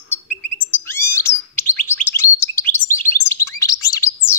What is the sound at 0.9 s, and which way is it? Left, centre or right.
Bird, centre.